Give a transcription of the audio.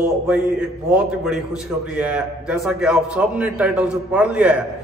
तो भाई एक बहुत ही बड़ी खुशखबरी है, जैसा कि आप सब ने टाइटल से पढ़ लिया है।